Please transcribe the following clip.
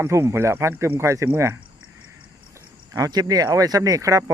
ทุ่มพุ่นแหล้วพันกึมค่อยสิเมื่อ เอาคลิปนี้เอาไว้ซ้ำนี้ครับ